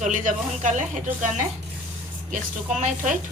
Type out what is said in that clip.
জ্বলি যাব সোনকালে, সেইটো কাৰণে গেছটো কমাই থৈ।